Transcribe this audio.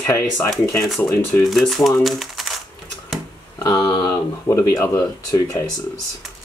Case, I can cancel into this one. What are the other two cases?